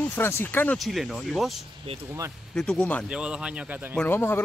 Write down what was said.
Un franciscano chileno. ¿Y vos? De Tucumán. De Tucumán. Llevo 2 años acá también. Bueno, vamos a ver.